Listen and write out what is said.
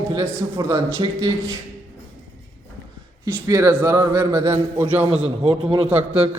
Komple sıfırdan çektik. Hiçbir yere zarar vermeden ocağımızın hortumunu taktık.